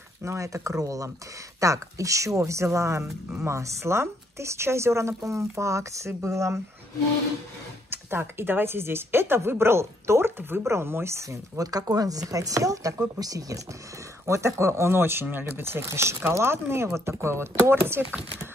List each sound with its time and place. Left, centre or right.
0.2 s a woman's voice: right
7.9 s speech: right
13.2 s speech: right
14.2 s speech: right